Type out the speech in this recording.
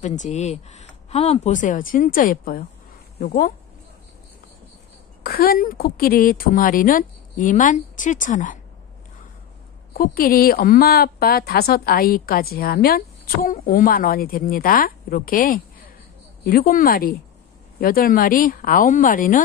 예쁜지 한번 보세요. 진짜 예뻐요. 요거 큰 코끼리 두 마리는 27,000원. 코끼리 엄마 아빠 다섯 아이까지 하면 총 5만원이 됩니다. 이렇게 7마리, 8마리, 9마리는.